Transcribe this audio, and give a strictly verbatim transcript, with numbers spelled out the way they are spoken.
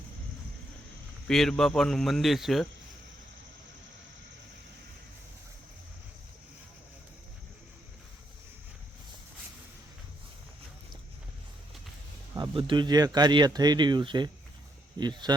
પીર બાપાનું મંદિર છે. આ બધું જે કાર્ય થઈ રહ્યું છે એ.